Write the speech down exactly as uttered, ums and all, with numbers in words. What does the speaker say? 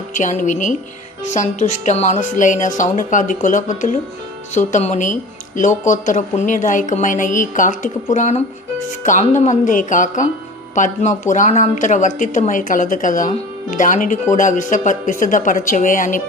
విని సంతుష్ట మానసులైన శౌనకాది కులపతులు, సూతముని, లోకోత్తర పుణ్యదాయకమైన ఈ కార్తీక పురాణం స్కాందమందే కాక పద్మ పురాణాంతర వర్తితమై కలదు కదా, దానిని కూడా విసప విశదపరచవే అని.